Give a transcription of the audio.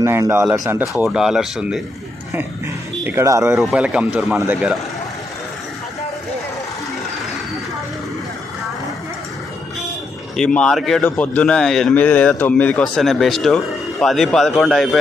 $9 అంటే $4 ఉంది. ఇక్కడ 60 రూపాయలకి అమ్ముతారు మన దగ్గర. ఈ మార్కెట్ పొద్దున 8 లేదా 9కి వస్తేనే బెస్ట్. 10, 11 అయిపోయి.